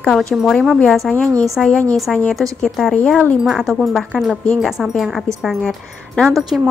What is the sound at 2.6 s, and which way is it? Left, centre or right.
A woman's voice, centre.